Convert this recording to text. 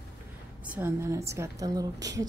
So, and then it's got the little kitchen.